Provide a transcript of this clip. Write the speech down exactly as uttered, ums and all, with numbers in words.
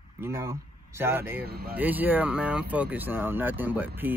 You know, shout out to everybody. This year, man, I'm focusing on nothing but peace.